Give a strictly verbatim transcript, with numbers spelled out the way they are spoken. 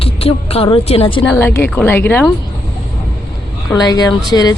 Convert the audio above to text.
কি কেউ কারোর চেনা চেনা লাগে? কলাইগ্রাম, কলাইগ্রাম ছেড়ে।